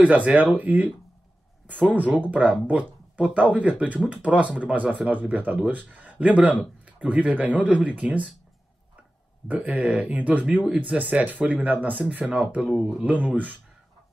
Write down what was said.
2-0 e foi um jogo para botar o River Plate muito próximo de mais uma final de Libertadores. Lembrando que o River ganhou em 2015, em 2017 foi eliminado na semifinal pelo Lanús.